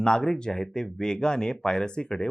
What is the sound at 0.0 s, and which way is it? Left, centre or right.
Speech, centre.